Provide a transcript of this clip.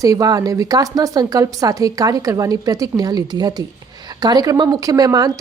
સેવા અને વિકાસના સંકલ્પ સાથે કાર્ય કરવાની પ્રતિજ્ઞા લીધી હતી. કાર્યક્રમમાં મુખ્ય મહેમાન.